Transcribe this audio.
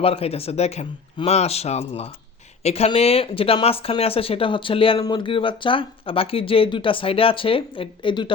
খাইতেছে, দেখেন মাশাআল্লাহ। এখানে যেটা মাঝখানে আছে সেটা হচ্ছে লেয়ার মুরগির বাচ্চা, আর বাকি যে দুইটা সাইডে আছে এই দুইটা।